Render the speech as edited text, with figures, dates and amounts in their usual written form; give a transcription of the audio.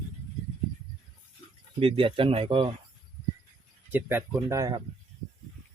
เบียดเบียดกันหน่อยก็7-8คนได้ครับ